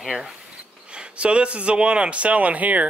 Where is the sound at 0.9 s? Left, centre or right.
Right.